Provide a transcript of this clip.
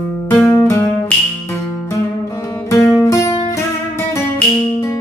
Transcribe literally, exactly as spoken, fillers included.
(no speech)